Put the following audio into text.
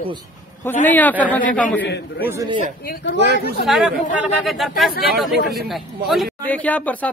खुश नहीं है आप सरपंच के कामों से? खुश नहीं है, कोई खुश नहीं। सारा खूंटा लगा के दरखास्त दे तो नहीं कर सकता। देखिए आप बरसात।